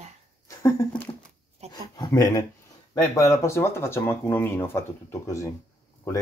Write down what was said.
Aspetta. Va bene. Beh, poi la prossima volta facciamo anche un omino fatto tutto così. Con le